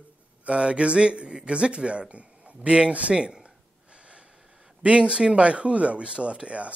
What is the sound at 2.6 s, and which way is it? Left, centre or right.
Speech, right.